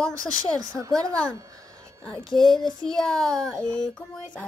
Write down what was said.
Jugamos ayer, ¿se acuerdan? Que decía, ¿cómo es?